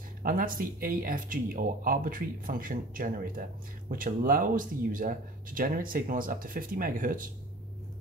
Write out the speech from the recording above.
And that's the AFG, or Arbitrary Function Generator, which allows the user to generate signals up to 50 megahertz.